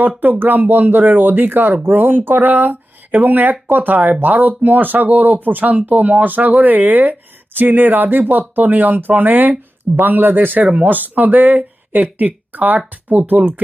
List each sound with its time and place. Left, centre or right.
0.2 s speech: right